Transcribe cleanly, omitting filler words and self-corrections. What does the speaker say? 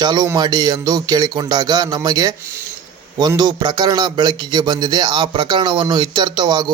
ಚಾಲೂ ಮಾಡಿ ಎಂದು ಕೇಳಿಕೊಂಡಾಗ ನಮಗೆ ಒಂದು ಪ್ರಕರಣ ಬೆಳಕಿಗೆ ಬಂದಿದೆ. ಆ ಪ್ರಕರಣವನ್ನು ಇತ್ಯರ್ಥವಾಗುವ.